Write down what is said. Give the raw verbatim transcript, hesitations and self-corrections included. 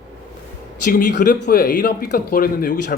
지금 이 그래프에 A랑 B 값 구하랬는데 여기 잘.